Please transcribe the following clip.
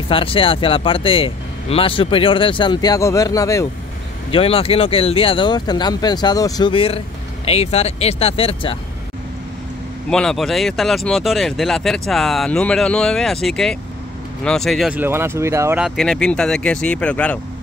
Izarse hacia la parte más superior del Santiago Bernabéu. Yo me imagino que el día 2 tendrán pensado subir e izar esta cercha. Bueno, pues ahí están los motores de la cercha número 9, así que no sé yo si lo van a subir ahora. Tiene pinta de que sí, pero claro,